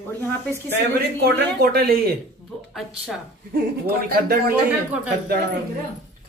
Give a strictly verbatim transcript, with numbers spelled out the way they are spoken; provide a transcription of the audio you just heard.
और यहाँ पे इसकी fabric cotton cotton है ये। अच्छा, वो नहीं खद्दर नहीं है, खद्दर।